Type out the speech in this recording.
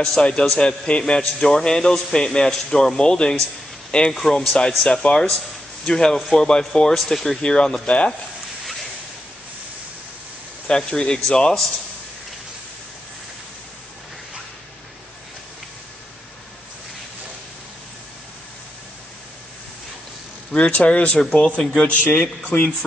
Side does have paint matched door handles, paint matched door moldings, and chrome side step bars. Do have a 4x4 sticker here on the back. Factory exhaust. Rear tires are both in good shape, clean.